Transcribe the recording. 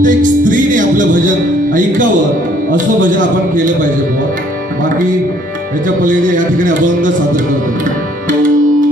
प्रत्येक स्त्रीने आपलं भजन ऐकावं असं भजन आपण केलं पाहिजे बुवा. बाकी याच्या पलीकडे या ठिकाणी अभंग सादर करतो.